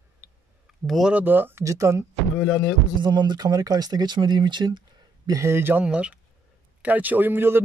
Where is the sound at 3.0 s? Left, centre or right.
Right.